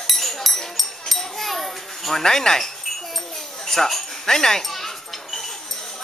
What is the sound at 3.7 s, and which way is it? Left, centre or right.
Speech, centre.